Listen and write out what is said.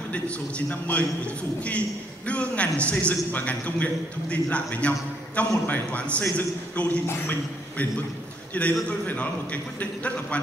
Quyết định số 950 của Chính phủ khi đưa ngành xây dựng và ngành công nghệ thông tin lại với nhau trong một bài toán xây dựng đô thị thông minh bền vững. Thì đấy là tôi phải nói là một cái quyết định rất là quan.